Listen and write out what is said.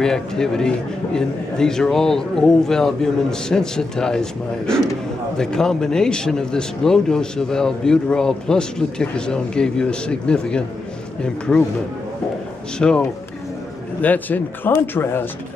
Reactivity in these are all ovalbumin sensitized mice. The combination of this low dose of albuterol plus fluticasone gave you a significant improvement. So that's in contrast.